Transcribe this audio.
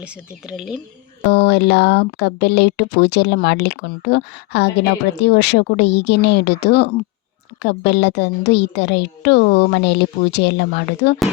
ಇದರಲ್ಲಿ ಎಲ್ಲ ಕಬ್ಬೆಲ್ಲ ಇಟ್ಟು ಪೂಜೆ ಎಲ್ಲ ಮಾಡಲಿಕ್ಕುಂಟು. ಹಾಗೆ ನಾವು ಪ್ರತಿ ವರ್ಷ ಕೂಡ ಹೀಗೇನೆ ಇಡುದು, ಕಬ್ಬೆಲ್ಲ ತಂದು ಈ ಥರ ಇಟ್ಟು ಮನೆಯಲ್ಲಿ ಪೂಜೆ ಎಲ್ಲ ಮಾಡೋದು.